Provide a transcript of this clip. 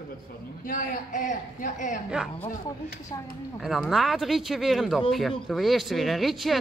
Ja. Ja. Wat voor rietje zou je nu nog En dan na het rietje weer een dopje. Doen we eerst weer een rietje.